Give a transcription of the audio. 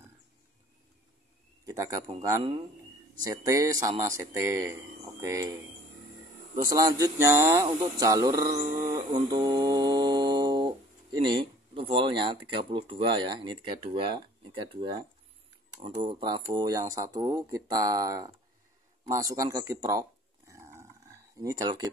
Kita gabungkan CT sama CT. Oke. Terus selanjutnya untuk jalur untuk ini, untuk voltnya 32 ya, ini 32, ini 32. Untuk trafo yang satu kita masukkan ke kiprok. Nah, ini jalur.